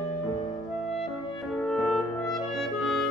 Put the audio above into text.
(no speech)